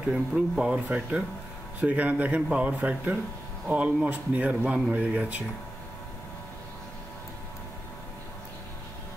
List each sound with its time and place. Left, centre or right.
0.0 s speech: centre